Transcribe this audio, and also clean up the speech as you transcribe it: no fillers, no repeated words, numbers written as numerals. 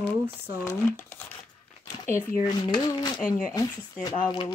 So if you're new and you're interested, I will